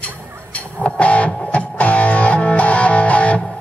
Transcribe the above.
(no speech)